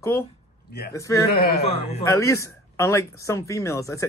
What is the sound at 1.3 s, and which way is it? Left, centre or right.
Speech, left.